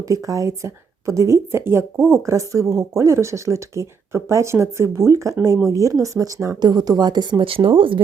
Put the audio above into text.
Опікається. Подивіться, якого красивого кольору шашлички. Пропечена цибулька неймовірно смачна. Готувати смачного.